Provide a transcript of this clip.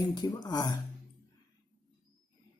А.